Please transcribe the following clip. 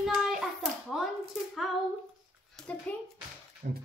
Night at the haunted house. The pink.